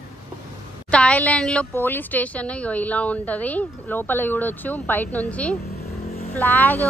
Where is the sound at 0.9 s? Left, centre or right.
Centre.